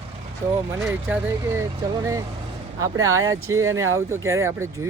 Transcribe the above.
તો મને ઈચ્છા થઈ કે ચલો ને, આપણે આવ્યા છીએ અને આવું તો ક્યારેય આપણે જોયું.